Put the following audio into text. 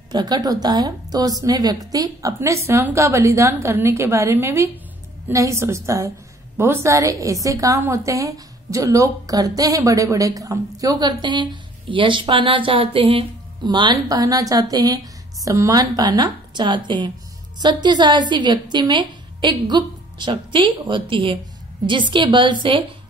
प्रकट होता है तो उसमें व्यक्ति अपने स्वयं का बलिदान करने के बारे में भी नहीं सोचता है। बहुत सारे ऐसे काम होते हैं जो लोग करते हैं, बड़े बड़े काम क्यों करते हैं? यश पाना चाहते हैं, मान पाना चाहते हैं, सम्मान पाना चाहते हैं। सत्य साहसी व्यक्ति में एक गुप्त शक्ति होती है जिसके बल से।